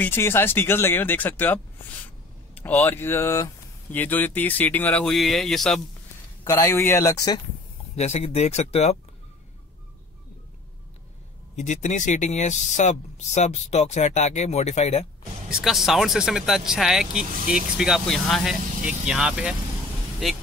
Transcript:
पीछे ये सारे स्टिकर्स लगे हुए देख सकते हो आप। और ये जो जितनी सीटिंग वगैरह हुई है ये सब कराई हुई है अलग से, जैसे कि देख सकते हो आप। ये जितनी सीटिंग है सब स्टॉक से हटा के मॉडिफाइड है। इसका साउंड सिस्टम इतना अच्छा है कि एक स्पीकर आपको यहाँ है, एक यहाँ पे है, एक।